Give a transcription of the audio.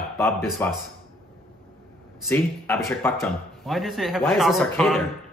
Bob Biswas. See? Abhishek Bachchan. Why does it have Why is SRK there?